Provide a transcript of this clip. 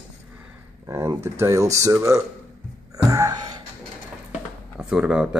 And the tail servo. I thought about